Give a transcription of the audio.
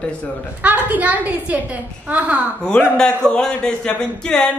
Taste നോക്കട്ടെ. അടക്ക്, ഞാൻ ടേസ്റ്റ് ചെയ്യട്ടെ. ആഹാ, ഓളുണ്ടാക്കും, ഓളെ ടേസ്റ്റ്. അപ്പൊ എനിക്ക് വേണ്ട.